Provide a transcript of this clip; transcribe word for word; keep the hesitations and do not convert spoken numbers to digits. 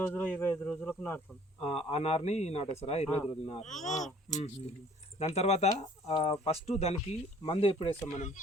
రోజులు ఇరవై ఐదు రోజులకు నాటుతాం. ఆ, ఆ నారుని నాటేస్తారా? ఇరవై ఐదు రోజుల నారు. ఆ. మ్మ్. దాని తర్వాత ఫస్ట్ దానికి మందు ఎప్పుడు వేస్తాం మనం?